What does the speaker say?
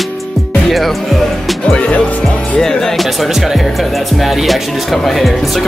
Yo. Oh, your hair looks nice. Yeah, thanks. So I just got a haircut. That's Maddie. He actually just cut my hair. It's looking